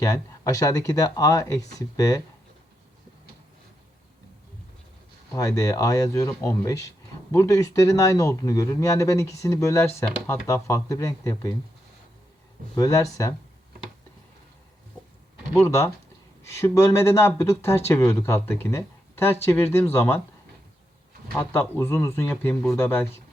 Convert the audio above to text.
Aşağıdaki de A eksi B, paydaya A yazıyorum, 15. Burada üstlerin aynı olduğunu görüyorum. Yani ben ikisini bölersem, hatta farklı bir renkte yapayım. Bölersem burada şu bölmede ne yapıyorduk? Ters çeviriyorduk alttakini. Ters çevirdiğim zaman, hatta uzun uzun yapayım burada belki.